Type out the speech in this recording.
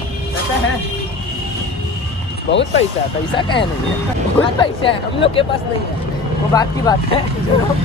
पैसा है, बहुत पैसा है, पैसा क्या है नहीं है, बहुत पैसा है, हम लोग के पास नहीं है, वो बात की बात है।